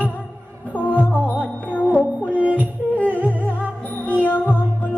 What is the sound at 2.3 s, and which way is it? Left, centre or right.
Music, right.